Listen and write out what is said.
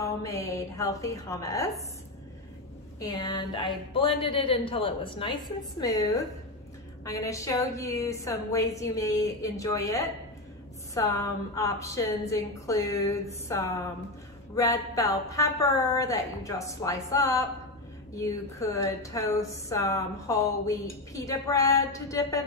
Homemade healthy hummus, and I blended it until it was nice and smooth. I'm going to show you some ways you may enjoy it. Some options include some red bell pepper that you just slice up. You could toast some whole wheat pita bread to dip in.